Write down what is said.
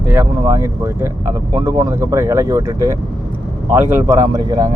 தயார் பண்ணி வாங்கிட்டு போயிட்டு அதை கொண்டு போனதுக்கப்புறம் இலக்கி விட்டுட்டு ஆள்கள் பராமரிக்கிறாங்க.